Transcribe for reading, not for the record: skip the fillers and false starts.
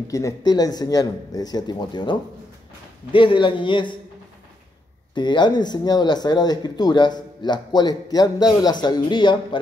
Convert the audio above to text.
Quienes te la enseñaron, le decía Timoteo, ¿no? Desde la niñez te han enseñado las Sagradas Escrituras, las cuales te han dado la sabiduría para